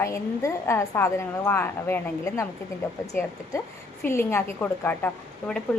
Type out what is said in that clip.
എന്ത് സാധനങ്ങൾ വേണമെങ്കിലും നമുക്കിതിന്റെ ഒപ്പം ചേർത്തിട്ട് ഫില്ലിംഗ് ആക്കി കൊടുക്കാം കേട്ടോ. ഇവിടെ.